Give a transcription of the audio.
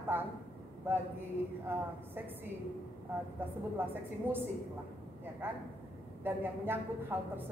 Bagi seksi, kita sebutlah seksi musik lah, ya kan, dan yang menyangkut hal tersebut.